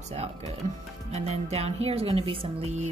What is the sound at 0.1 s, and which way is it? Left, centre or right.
Speech, right.